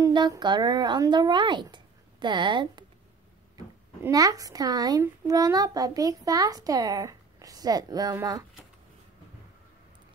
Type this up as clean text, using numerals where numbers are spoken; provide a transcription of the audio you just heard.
The gutter on the right, Dad. Next time, run up a bit faster, said Wilma.